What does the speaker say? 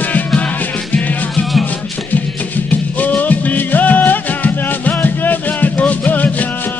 Oh, cigana, mi amor que me acompaña.